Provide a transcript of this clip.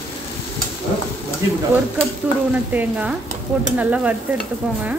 ஒரு கப் துருவின தேங்காய் போட்டு நல்லா வறுத்து எடுத்துக்கோங்க.